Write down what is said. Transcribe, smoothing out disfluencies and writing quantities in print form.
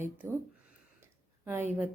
ಆಯಿತು. ಇವತ್ತು.